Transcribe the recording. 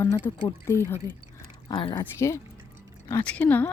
রান্না তো করতেই হবে। আর আজকে না।